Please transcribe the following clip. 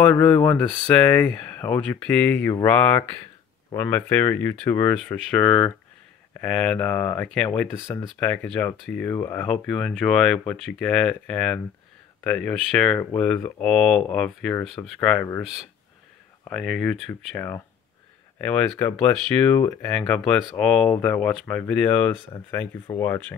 All I really wanted to say, OGP, you rock. One of my favorite YouTubers for sure. And I can't wait to send this package out to you. I hope you enjoy what you get and that you'll share it with all of your subscribers on your YouTube channel. Anyways, God bless you and God bless all that watch my videos, and thank you for watching.